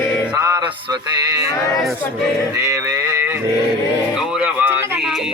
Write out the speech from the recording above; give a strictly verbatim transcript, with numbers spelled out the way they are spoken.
సారస్వతే దేవే గౌరవాణి.